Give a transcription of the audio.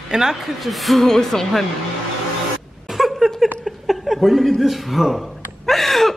And I cooked your food with some honey. Where you get this from?